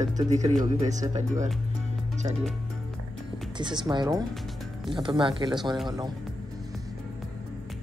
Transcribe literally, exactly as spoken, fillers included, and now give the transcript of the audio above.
तो दिख रही होगी वैसे पहली बार। चलिए, this is my room, यहाँ पे मैं अकेले सोने वाला हूँ।